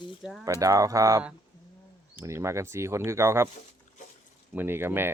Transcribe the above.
ป้าดาวครับ มื้อนี้มากันสี่คนคือเก่าครับ มื้อนี้ก็แม่